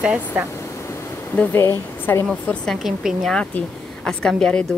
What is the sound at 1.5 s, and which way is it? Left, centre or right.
Speech, left.